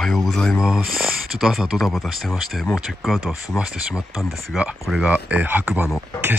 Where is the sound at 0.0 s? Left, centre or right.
Centre.